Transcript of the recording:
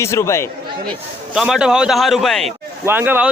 20 रुपये. टोमॅटो भाव 10 रुपये. वांग भाव.